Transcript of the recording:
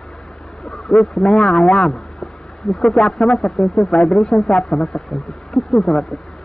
एक नया आयाम है जिसको कि आप समझ सकते हैं, सिर्फ वाइब्रेशन से आप समझ सकते हैं कि कितनी जबरदस्त।